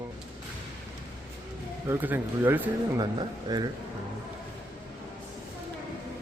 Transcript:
이렇게 생기고 13명 낳나? 애를?